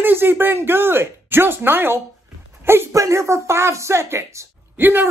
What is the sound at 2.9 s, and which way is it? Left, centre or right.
Speech, right.